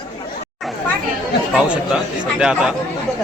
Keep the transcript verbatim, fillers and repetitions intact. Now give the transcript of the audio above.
पाहू शकता सध्या आता.